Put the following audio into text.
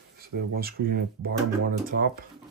So there's one screw here at the bottom, one at the top.